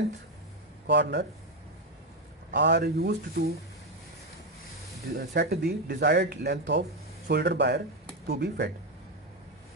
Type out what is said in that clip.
Corner are used to set the desired length of solder wire to be fed.